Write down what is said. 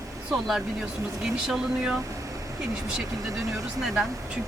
Sollar biliyorsunuz geniş alınıyor. Geniş bir şekilde dönüyoruz. Neden? Çünkü